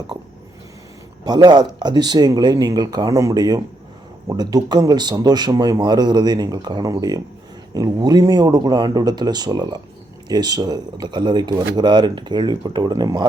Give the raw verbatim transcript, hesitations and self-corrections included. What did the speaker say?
பல அதிசயங்களை நீங்கள் காண முடியும். உங்களுடைய துக்கங்கள் சந்தோஷமாய் மாறுகிறதை நீங்கள் காண முடியும். நீங்கள் உரிமையோடு கூட ஆண்டவரிடத்தில் சொல்லலாம். இயேசு அந்த கல்லறைக்கு வருகிறார் என்று கேள்விப்பட்ட உடனே.